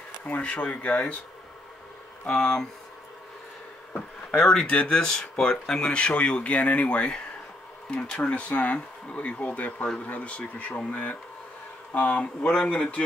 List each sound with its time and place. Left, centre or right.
0.2 s speech: left
2.2 s speech: centre
4.4 s speech: centre
4.6 s speech: left